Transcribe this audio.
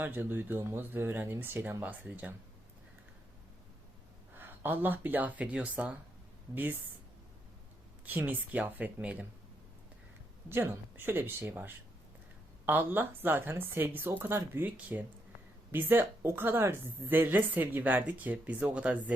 Duyduğumuz ve öğrendiğimiz şeyden bahsedeceğim. Allah bile affediyorsa biz kimiz ki affetmeyelim? Canım, şöyle bir şey var. Allah zaten sevgisi o kadar büyük ki, bize o kadar zerre sevgi verdi ki, bize o kadar